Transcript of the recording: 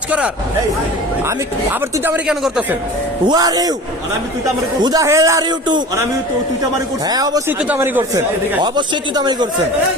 করার। আমি আবার তুই তামারি কেন করতেছেন? Who are you? আর আমি তুই তো আমার Who the hell are you to? আর আমি তুই তো আমার করছি। হ্যাঁ, অবশ্যই তুই তামারি করছেন, অবশ্যই তুই তামারি করছেন।